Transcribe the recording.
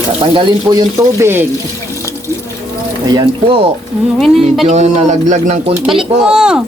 Tatanggalin po yung tubig. Ayan po. Okay na, Medyo balik mo. nalaglag ng konti Balik po. mo.